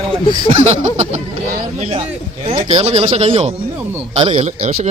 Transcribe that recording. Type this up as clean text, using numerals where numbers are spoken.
കേരളത്തിൽ ഇലക്ഷൻ കഴിഞ്ഞോ? അല്ല, ഇലക്ഷൻ.